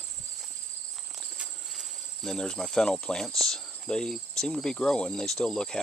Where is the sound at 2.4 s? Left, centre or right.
Centre.